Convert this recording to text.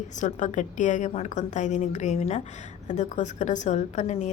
ಸ್ವಲ್ಪ ಗಟ್ಟಿಯಾಗಿ ಮಾಡ್ಕೊತಾ ಇದ್ದೀನಿ ಗ್ರೇವಿನ. ಅದಕ್ಕೋಸ್ಕರ ಸ್ವಲ್ಪನೇ ನೀರು.